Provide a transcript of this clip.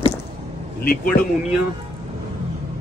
Liquid ammonia.